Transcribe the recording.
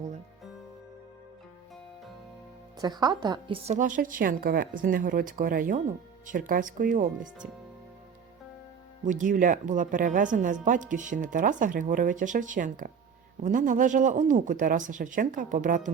Це хата із села Шевченкове Звенигородського району Черкаської області. Будівля була перевезена з батьківщини Тараса Григоровича Шевченка. Вона належала онуку Тараса Шевченка по брату.